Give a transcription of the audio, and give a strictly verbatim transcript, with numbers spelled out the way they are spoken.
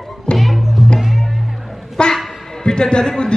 Pak, bidadari pundi?